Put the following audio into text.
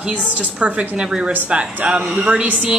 He's just perfect in every respect. We've already seen